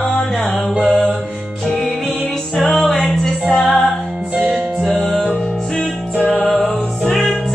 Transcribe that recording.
を君に添えてさ、ずっとずっとずっと。